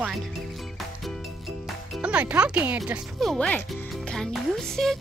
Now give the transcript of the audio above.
One. Am I talking? It just flew away. Can you see it?